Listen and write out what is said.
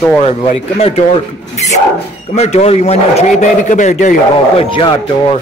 Thor, everybody. Come here, Thor. Come here, Thor. You want no tree, baby? Come here. There you go. Good job, Thor.